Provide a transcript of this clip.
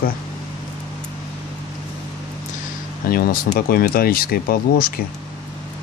Они у нас на такой металлической подложке.